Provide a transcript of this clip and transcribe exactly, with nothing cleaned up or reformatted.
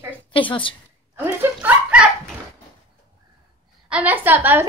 Face first. I'm gonna do. I messed up. I was.